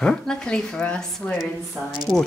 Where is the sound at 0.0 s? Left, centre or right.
Centre.